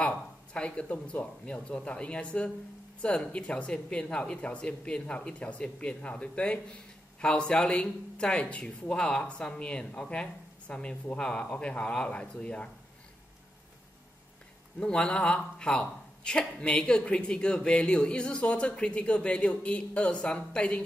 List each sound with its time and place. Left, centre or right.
0.5 s speech: centre
14.8 s speech: centre